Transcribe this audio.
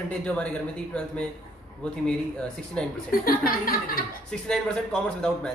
जो हमारे घर में थी 12th में, वो थी मेरी 69%। 69% commerce without math.